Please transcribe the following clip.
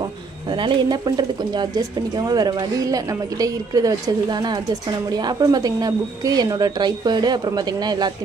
அதனால் என்ன பண்ணுறது, கொஞ்சம் அட்ஜஸ்ட் பண்ணிக்கோங்க, வேறு வழி இல்லை. நம்மக்கிட்ட இருக்கிறத வச்சது தானே அட்ஜஸ்ட் பண்ண முடியும். அப்புறம் பார்த்திங்கன்னா புக்கு, என்னோடய ட்ரைபேடு, அப்புறம் பார்த்திங்கன்னா எல்லாத்தையும்.